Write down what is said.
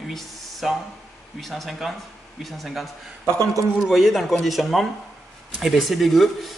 800, 850, 850. Par contre, comme vous le voyez dans le conditionnement, eh bien, c'est dégueu.